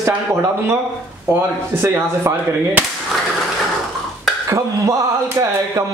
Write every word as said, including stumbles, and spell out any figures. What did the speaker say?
Stand को हटा दूंगा और इसे यहां से फायर करेंगे। कमाल का है, कमाल।